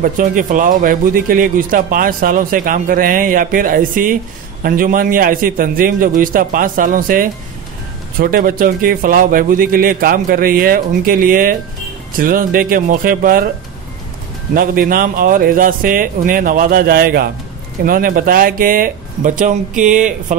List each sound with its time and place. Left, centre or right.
0.0 s a man's voice: right
14.5 s a man's voice: right